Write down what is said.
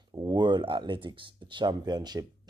World Athletics Championship.